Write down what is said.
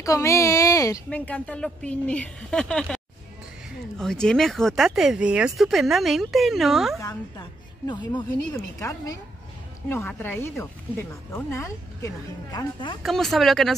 Comer. Me encantan los picnics. Oye, MJ, te veo estupendamente, ¿no? Me encanta. Nos hemos venido, mi Carmen nos ha traído de McDonald's, que nos encanta. ¿Cómo sabe lo que nos